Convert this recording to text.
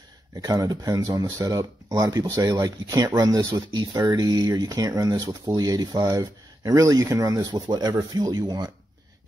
It kind of depends on the setup. A lot of people say, like, you can't run this with E30 or you can't run this with full E85. And really, you can run this with whatever fuel you want.